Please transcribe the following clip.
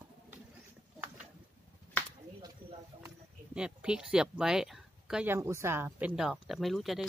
เนี่ยพริกเสียบไว้ก็ยังอุตส่าห์เป็นดอกแต่ไม่รู้จะได้